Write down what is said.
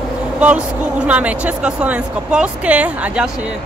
V Poľsku už máme Česko, Slovensko, poľské a ďalšie.